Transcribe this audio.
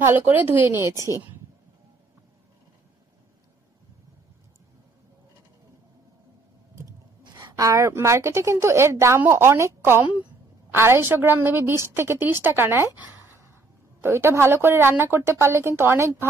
ভালো করে ধুয়ে নিয়েছি। আর মার্কেটে কিন্তু এর দামও অনেক কম, 250 গ্রাম মেবি 20 থেকে 30 টাকা নেয়। তো এটা ভালো করে রান্না করতে পারলে কিন্তু অনেক।